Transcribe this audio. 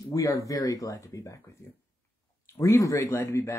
We are very glad to be back with you. We're even very glad to be back.